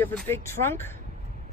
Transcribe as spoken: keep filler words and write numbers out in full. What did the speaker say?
You have a big trunk.